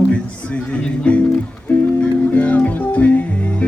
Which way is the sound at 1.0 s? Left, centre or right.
Left.